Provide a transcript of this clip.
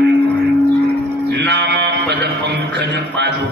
नामा पद पंकज पादु.